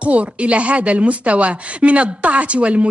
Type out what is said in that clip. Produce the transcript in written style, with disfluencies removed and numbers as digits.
إلى هذا المستوى من الضعة.